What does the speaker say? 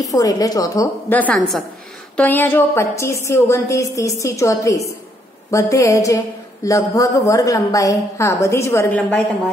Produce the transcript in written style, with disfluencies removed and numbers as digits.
4 એટલે ચોથો દશાંશક. તો અહીંયા જો 25થી 29, 30થી 34 બધે જ લગભગ વર્ગ લંબાઈ, હા, બધી જ વર્ગ લંબાઈ તમારી.